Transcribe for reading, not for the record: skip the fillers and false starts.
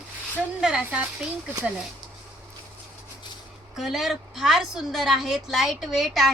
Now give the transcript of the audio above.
सुंदर असा pink colour. Colour फार सुंदर आहेत, लाईट वेट आहे.